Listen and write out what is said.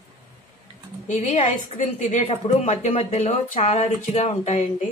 ఇవి ice cream తినేటప్పుడు మధ్య మధ్యలో చాలా రుచిగా ఉంటాయండి.